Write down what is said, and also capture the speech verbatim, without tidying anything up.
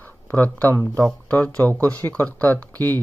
प्रथम डॉक्टर चौकशी करतात की.